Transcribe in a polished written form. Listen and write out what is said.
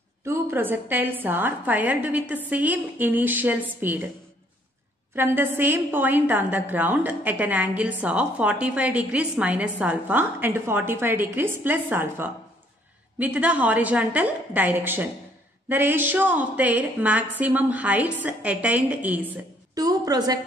Two projectiles are fired with the same initial speed from the same point on the ground at an angles of 45 degrees minus alpha and 45 degrees plus alpha with the horizontal direction. The ratio of their maximum heights attained is. Two projectiles.